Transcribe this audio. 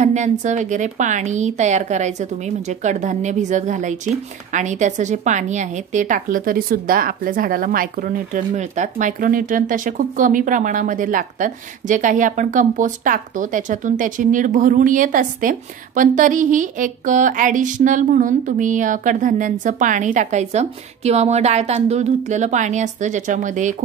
धान्यांचं वगैरे पाणी तयार करायचं तुम्ही, म्हणजे कडधान्य भिजत घालायची आणि त्याचं जे पाणी आहे ते टाकलं तरीसुद्धा आपल्या झाडाला मायक्रोन्यूट्रिएंट मिळतात. मायक्रोन्यूट्रिएंट तसे खूप कमी प्रमाणामध्ये लागतात, जे काही आपण कंपोस्ट टाकतो त्याच्यातून त्याची नीड भरून येत असते, पण तरीही एक ॲडिशनल म्हणून तुम्ही कडधान्यांचं पाणी टाकायचं किंवा मग डाळ तांदूळ धुतलेलं पाणी असतं ज्याच्यामध्ये खूप